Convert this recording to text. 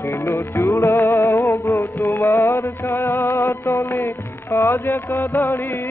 চূড়া গো তোমার ছায়া তলে আজ একা দাঁড়িয়ে।